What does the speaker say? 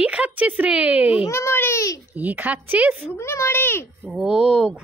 কি খাচ্ছিস রে? ঘুগনি মুড়ি। কি খাচ্ছিস? ঘুগনি মুড়ি। ও।